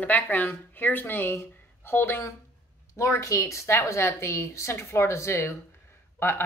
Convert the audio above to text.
The background, here's me holding lorikeets. That was at the Central Florida Zoo. I